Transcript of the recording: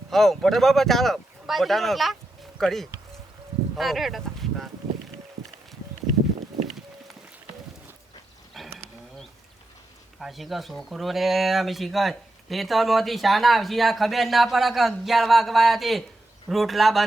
હવ બટા બાબા ચાલો. બટાનો બાજરી રોટલા. કરી. સારું, હેડો તા. આ શીખર છોકરો ને અમે શીખર ખેતરમાંથી શાના આવશે આ ખબર ના પડે કે 11 વાગવા તે રોટલા.